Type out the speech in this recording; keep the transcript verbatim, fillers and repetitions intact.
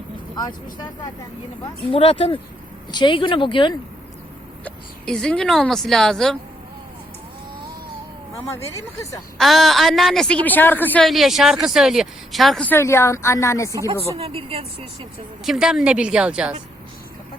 Açmışlar zaten yeni bak. Murat'ın şey günü bugün. İzin günü olması lazım. Mama vereyim mi kızım? Aa, anneannesi gibi şarkı söylüyor, şarkı söylüyor. Şarkı söylüyor an- anneannesi gibi bu. Şuna bilgi alışverişi yapacağız. Kimden ne bilgi alacağız?